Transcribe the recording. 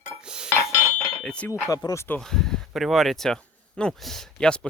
Ці вуха просто приваряться. Ну, я спочатку.